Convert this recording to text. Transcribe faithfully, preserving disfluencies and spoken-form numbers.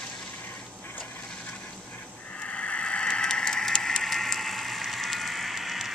(no speech)